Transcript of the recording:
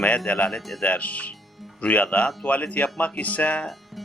Delalet eder. Rüyada tuvalet yapmak ise